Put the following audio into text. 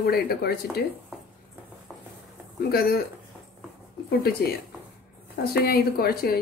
കൂടെ ഇട്ട് കുഴച്ചിട്ട് നമുക്കത് പുട്ട് ചെയ്യാം. ഫസ്റ്റ് ഞാൻ ഇത് കുഴച്ച്.